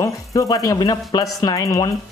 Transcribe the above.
இப்போ பார்த்தீங்க அப்படின்னா +91.